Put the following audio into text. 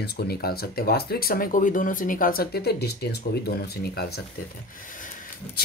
को निकाल सकते हैं। वास्तविक समय को भी दोनों से निकाल सकते थे, डिस्टेंस को भी दोनों से निकाल सकते थे।